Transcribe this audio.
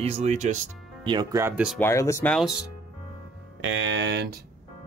Easily just, grab this wireless mouse and